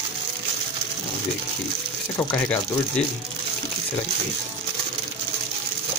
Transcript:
Vamos ver aqui. Esse aqui é o carregador dele. O que que será que é isso?